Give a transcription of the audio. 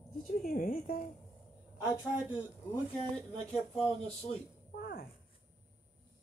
Did you hear anything? I tried to look at it and I kept falling asleep. Why?